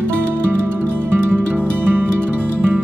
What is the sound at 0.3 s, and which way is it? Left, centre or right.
Music, right.